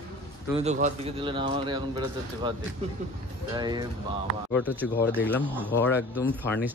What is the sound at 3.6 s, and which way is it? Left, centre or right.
Speech, centre.